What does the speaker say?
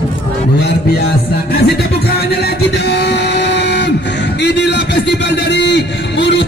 Luar biasa. Kasih tepuk tangannya lagi dong. Inilah festival dari Urut.